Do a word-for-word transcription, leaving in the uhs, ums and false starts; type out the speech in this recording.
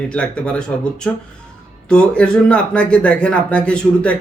Minute লাগতে পারে সর্বোচ্চ। তো এর জন্য আপনাকে দেখেন, আপনাকে শুরুতে।